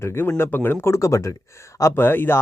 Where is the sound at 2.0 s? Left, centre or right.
Left.